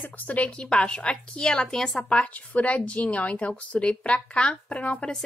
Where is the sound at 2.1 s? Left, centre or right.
Left.